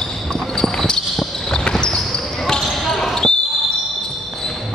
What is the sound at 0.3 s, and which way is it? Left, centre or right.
Basketball bounce, centre.